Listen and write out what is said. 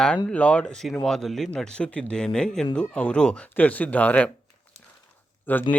Land lord ಸಿನಿಮಾದಲ್ಲಿ ನಟಿಸುತ್ತಿದ್ದೇನೆ ಎಂದು ಅವರು ತಿಳಿಸಿದ್ದಾರೆ. ರಜನಿ.